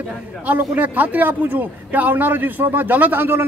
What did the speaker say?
આ લોકોને ખાતરી આપું છું કે આવનારા દિવસોમાં જલદ આંદોલન.